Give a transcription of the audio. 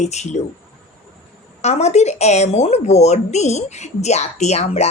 ছিল, আমাদের এমন বর দিন যাতে আমরা।